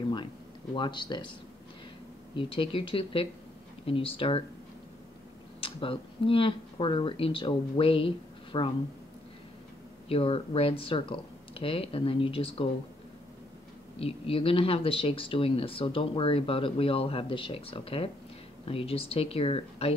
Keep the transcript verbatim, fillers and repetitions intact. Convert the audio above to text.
Your mind. Watch this. You take your toothpick and you start about, yeah, quarter inch away from your red circle, okay? And then you just go, you, you're gonna have the shakes doing this, so don't worry about it. We all have the shakes, okay? Now you just take your ice.